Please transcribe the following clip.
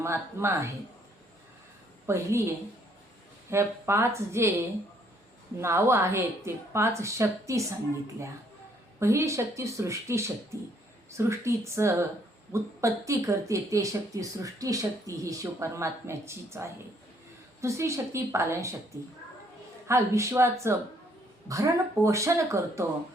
परमात्मा आहेत. पहिली हे पाच जे नावं आहेत ते पाच शक्ती सांगितल्या. पहिली शक्ती सृष्टी शक्ती, सृष्टीचं उत्पत्ती करते ते शक्ती, सृष्टी शक्ती ही शिवपरमात्म्याचीच आहे. दुसरी शक्ती पालन शक्ती, हा विश्वाचं भरण पोषण करतो.